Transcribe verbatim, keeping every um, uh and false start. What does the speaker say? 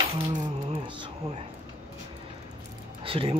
Số này. Để.